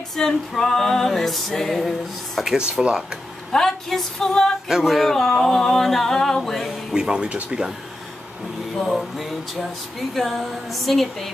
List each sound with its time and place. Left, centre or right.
0.1 s music: centre
2.4 s speech: centre
3.5 s music: centre
4.6 s speech: centre
5.1 s music: centre
6.9 s speech: centre
8.7 s music: centre
9.6 s speech: centre